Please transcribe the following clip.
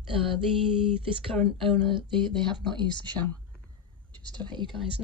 This current owner, they have not used the shower, just to let you guys know.